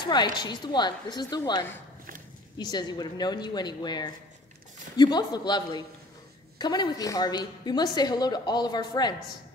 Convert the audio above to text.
Right, she's the one. This is the one. He says he would have known you anywhere. You both look lovely. Come on in with me, Harvey. We must say hello to all of our friends.